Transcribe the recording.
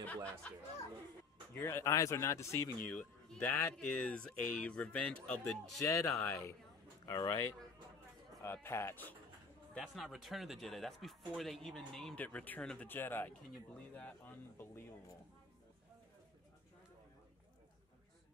Blaster. Your eyes are not deceiving you. That is a Revenge of the Jedi, all right, patch. That's not Return of the Jedi. That's before they even named it Return of the Jedi. Can you believe that? Unbelievable.